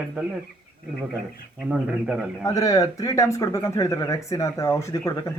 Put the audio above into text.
ಲೆಕ್ಕದಲ್ಲಿ ಇಡಬೇಕಾಗುತ್ತೆ ಒಂದೊಂದು ಡ್ರಿಂಕರಲ್ಲಿ. ಅಂದ್ರೆ 3 ಟೈಮ್ಸ್ ಕೊಡ್ಬೇಕಂತ ಹೇಳಿದ್ರಲ್ಲ ವ್ಯಾಕ್ಸಿನ್ ಅಂತ, ಔಷಧಿ ಕೊಡ್ಬೇಕಂತ.